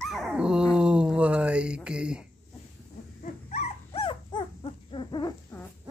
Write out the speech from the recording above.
ओ भाई के।